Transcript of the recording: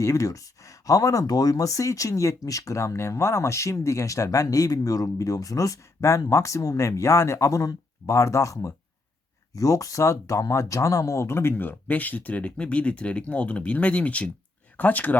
Diyebiliyoruz. Havanın doyması için 70 gram nem var ama şimdi gençler ben neyi bilmiyorum biliyor musunuz? Ben maksimum nem, yani bunun bardak mı yoksa damacana mı olduğunu bilmiyorum. 5 litrelik mi 1 litrelik mi olduğunu bilmediğim için kaç gram